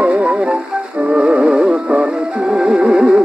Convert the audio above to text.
그 손길.